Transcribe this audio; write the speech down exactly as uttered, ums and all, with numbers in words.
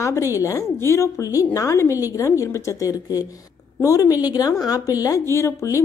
ஸ்ட்ராபெரியில் zero புள்ளி நாலு milligram இரும்புச்சத்து இருக்குது. நூறு மில்லிகிராம் ஆப்பிளில் ஜீரோ புள்ளி.